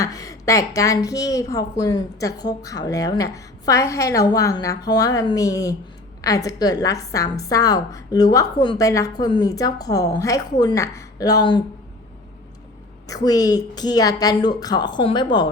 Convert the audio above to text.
แต่การที่พอคุณจะคบเขาแล้วเนี่ยฝ้ายให้ระวังนะ เพราะว่ามันมีอาจจะเกิดรักสามเศร้า หรือว่าคุณไปรักคนมีเจ้าของให้คุณน่ะลอง คุยเคลียร์กันดูเขาคงไม่บอก